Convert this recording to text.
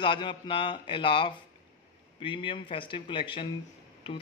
आज हम अपना एलाफ premium festive collection.